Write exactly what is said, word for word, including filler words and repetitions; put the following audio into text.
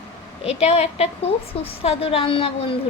এটাও একটা খুব সুস্বাদু রান্না বন্ধু।